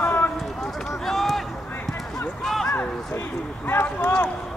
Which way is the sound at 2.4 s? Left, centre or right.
Centre.